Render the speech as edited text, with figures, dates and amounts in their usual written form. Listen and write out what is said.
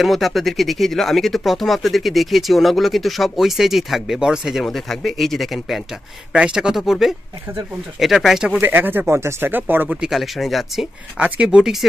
এর মধ্যে আপনাদেরকে দেখিয়ে দিল। আমি কিন্তু প্রথম আপনাদেরকে দেখিয়েছি ওনাগুলো কিন্তু সব ওই সাইজেই থাকবে, বড় সাইজের মধ্যে থাকবে। এই যে দেখেন প্যান্টটা, প্রাইসটা কত পড়বে? 1050। এটার প্রাইসটা পড়বে 1050 টাকা। পরবর্তী কালেকশনে যাচ্ছি। আজকে বুটিক্সের।